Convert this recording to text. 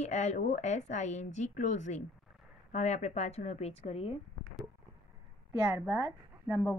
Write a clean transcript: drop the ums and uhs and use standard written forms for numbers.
CLOSING, closing. હવે આપણે પાછળનો પેજ કરીએ. ત્યારબાદ નંબર.